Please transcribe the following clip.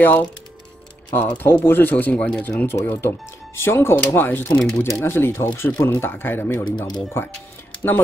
标啊，头部是球形关节，只能左右动。胸口的话也是透明部件，但是里头是不能打开的，没有领导模块。那么。